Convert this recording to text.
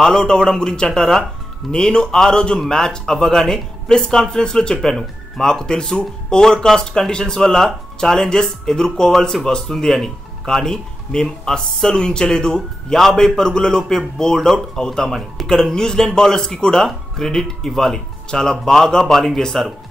All out అవ్వడం గురించి అంటారా? నేను ఆ రోజు మ్యాచ్ అవ్వగానే ప్రెస్ కాన్ఫరెన్స్లో చెప్పాను, మాకు తెలుసు ఓవర్కాస్ట్ కండిషన్స్ వల్ల ఛాలెంజెస్ ఎదుర్కోవాల్సి వస్తుంది అని. కానీ మేం అస్సలు ఊహించలేదు 50 పరుగులలోపే బౌల్డ్ అవుట్ అవుతామని. ఇక్కడ New Zealand bowlers కి కూడా క్రెడిట్ ఇవ్వాలి, చాలా బాగా బౌలింగ్ వేశారు.